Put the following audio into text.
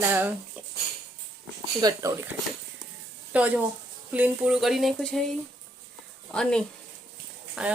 ગટ્ટો દેખાય છે. તો જો, ક્લીન પૂરું કરી નાખ્યું છે અને.